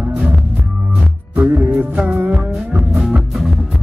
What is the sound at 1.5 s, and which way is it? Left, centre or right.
Music, right.